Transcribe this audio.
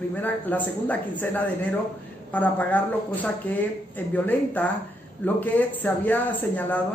La segunda quincena de enero para pagarlo, cosa que es violenta lo que se había señalado.